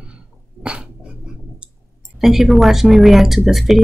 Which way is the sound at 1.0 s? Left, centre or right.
Centre.